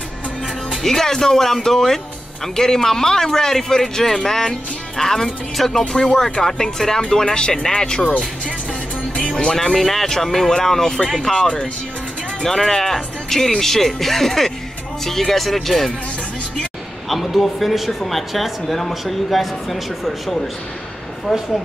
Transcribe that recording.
You guys know what I'm doing. I'm getting my mind ready for the gym, man. I haven't took no pre-workout. I think today I'm doing that shit natural. And when I mean natural, I mean without no freaking powder. None of that cheating shit. See you guys in the gym. I'm gonna do a finisher for my chest, and then I'm gonna show you guys a finisher for the shoulders. The first one.